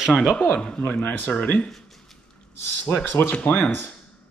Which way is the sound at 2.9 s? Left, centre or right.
Left.